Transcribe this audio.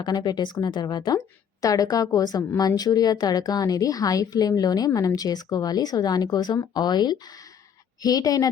పక్కన పెట్టేసుకున్న తర్వాత తడకా కోసం మంచూరియా తడకా అనేది హై ఫ్లేమ్లోనే మనం చేసుకోవాలి. సో దానికోసం ఆయిల్ హీట్ అయిన